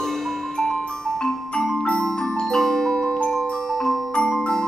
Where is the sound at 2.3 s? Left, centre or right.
Centre.